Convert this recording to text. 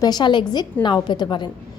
Special exit নাও পেতে পারেন।